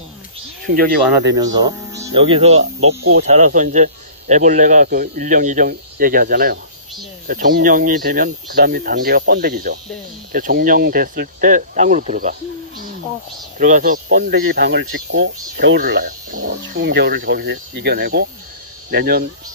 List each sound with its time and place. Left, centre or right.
0.7 s speech: right
1.3 s speech: centre; by 19.2 s right